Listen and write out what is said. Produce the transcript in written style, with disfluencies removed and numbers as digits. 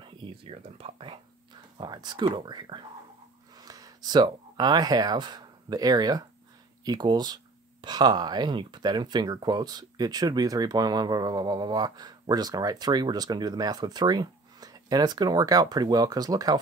Easier than pi. All right, scoot over here. So I have the area equals pi, and you can put that in finger quotes. It should be 3.1, blah, blah, blah, blah, blah. We're just going to write 3. We're just going to do the math with 3. And it's going to work out pretty well because look how